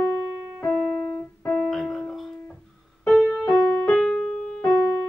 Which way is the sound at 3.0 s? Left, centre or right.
Centre.